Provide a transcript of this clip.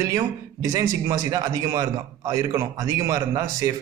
இதுலேயும் design sigma C தான் அதிகமாக இருக்கணும். அதிகமாக இருந்தால் சேஃப்.